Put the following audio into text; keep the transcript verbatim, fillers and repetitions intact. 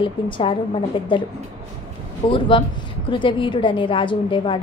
కల్పించారు మన పెద్దలు. పూర్వం కృతవీర్యుడనే రాజు ఉండేవాడు.